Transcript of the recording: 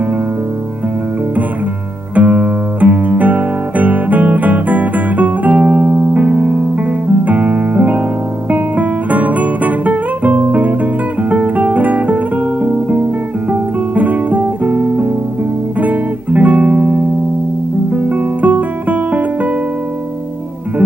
(no speech)